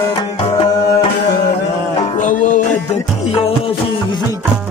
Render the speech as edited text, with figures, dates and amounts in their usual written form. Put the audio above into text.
Wa wa wa dak ya zik zik.